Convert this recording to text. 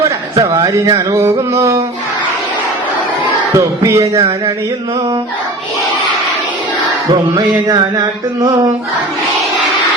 സവാരി ഞാൻ പോകുന്നു, തൊപ്പിയെ ഞാൻ അണിയുന്നു, ബൊമ്മയെ ഞാൻ ആട്ടുന്നു.